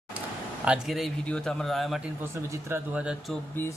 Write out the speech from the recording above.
আজকের এই ভিডিওতে আমরা রায়মার্টিন প্রশ্ন বিচিত্রা 2024।